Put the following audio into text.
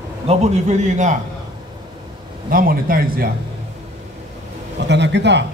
Na ọ bụ na ife niile a na monetize ya, maka na kịta.